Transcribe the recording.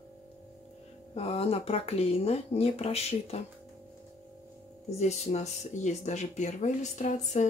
Она проклеена, не прошита. Здесь у нас есть даже первая иллюстрация.